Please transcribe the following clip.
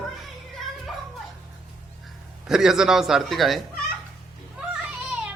तर याचं नाव सार्थक आहे.